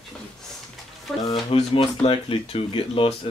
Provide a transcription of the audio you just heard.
Who's most likely to get lost?